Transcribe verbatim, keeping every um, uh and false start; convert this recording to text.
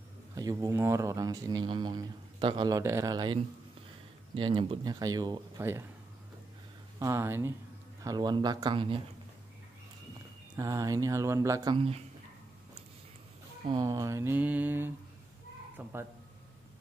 Kayu bungor orang sini ngomongnya. Atau kalau daerah lain dia nyebutnya kayu apa ya? Ah, ini haluan belakang ini ya. Nah, ini haluan belakangnya. Oh, ini tempat.